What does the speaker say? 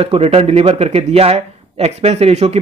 को return deliver करके दिया है। एक्सपेंस रेशियो की।